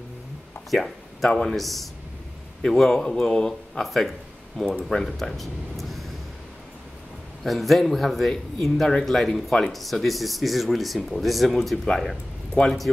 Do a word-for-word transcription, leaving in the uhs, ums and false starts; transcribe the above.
Yeah, that one is, it will, will affect more the render times. And then we have the indirect lighting quality. So this is, this is really simple. This is a multiplier. Quality.